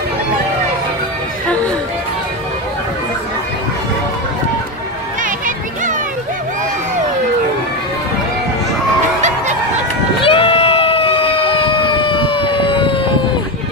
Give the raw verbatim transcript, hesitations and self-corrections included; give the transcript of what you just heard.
Go, Henry, go!